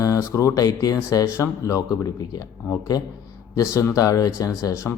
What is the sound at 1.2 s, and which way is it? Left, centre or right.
A man's voice, left.